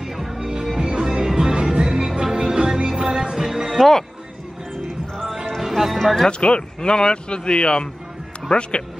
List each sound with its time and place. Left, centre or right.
0.0 s music: centre
3.7 s speech: centre
4.8 s music: centre
5.6 s music: centre
6.4 s speech: left